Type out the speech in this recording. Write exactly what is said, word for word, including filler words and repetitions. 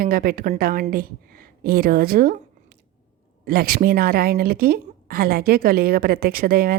పెట్టుకుంటామండి. ఈరోజు లక్ష్మీనారాయణులకి అలాగే కలియుగ ప్రత్యక్ష దైవం.